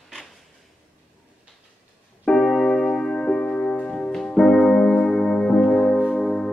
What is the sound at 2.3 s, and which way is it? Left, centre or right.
Music, centre.